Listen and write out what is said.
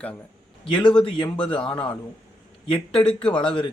இருக்காங்க. 70 80 ஆனாலும் எட்டடுக்கு வள.